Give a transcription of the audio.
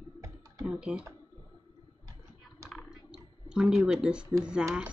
Okay. Wonder what this disaster.